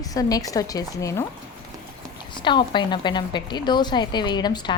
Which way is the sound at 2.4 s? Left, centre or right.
Centre.